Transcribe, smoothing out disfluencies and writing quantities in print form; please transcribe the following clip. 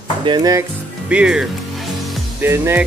The next beer. The next.